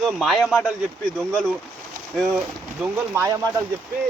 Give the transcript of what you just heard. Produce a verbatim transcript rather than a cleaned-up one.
మాయ మాటలు చెప్పి దొంగలు ఆ, దొంగలు మాయ మాటలు చెప్పి.